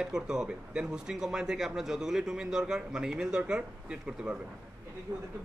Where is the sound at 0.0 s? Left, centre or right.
Centre.